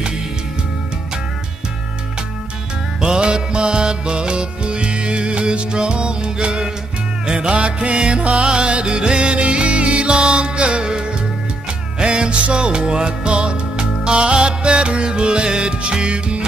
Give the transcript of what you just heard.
But my love for you is stronger, and I can't hide it any longer. And so I thought I'd better let you